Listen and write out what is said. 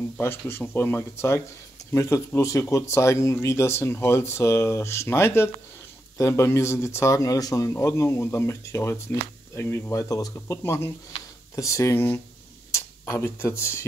Beispiel schon vorhin mal gezeigt. Ich möchte jetzt bloß hier kurz zeigen, wie das in Holz schneidet. Denn bei mir sind die Zargen alle schon in Ordnung und da möchte ich auch jetzt nicht irgendwie weiter was kaputt machen. Deswegen habe ich jetzt